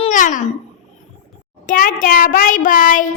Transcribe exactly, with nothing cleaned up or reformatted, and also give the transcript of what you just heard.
കാണാം. Tata, bye bye.